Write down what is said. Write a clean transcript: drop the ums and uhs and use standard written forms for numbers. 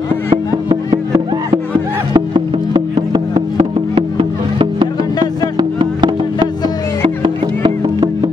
(no speech)